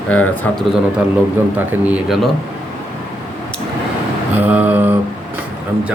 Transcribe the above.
ছাত্র জনতার লোকজন তাকে নিয়ে গেল। আমি।